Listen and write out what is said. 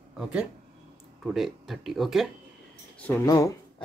Okay, today 30. Okay, so now